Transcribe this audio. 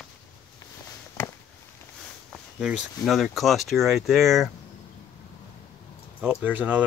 There's another cluster right there. Oh, there's another